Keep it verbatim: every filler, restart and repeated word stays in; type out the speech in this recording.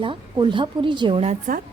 कोल्हापुरी जेवणाचा.